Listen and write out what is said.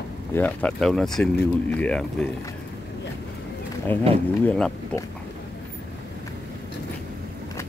Ia, faatau la se niu i e ave. Ai ga niu ia lapopoa.